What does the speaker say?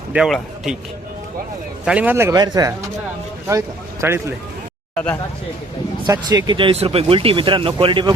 देवळा, ठीक. चाळी मारला का बाहेरचा? चाळीतले. दादा, 741 रुपये गोल्टी. मित्रांनो, क्वालिटी बघू.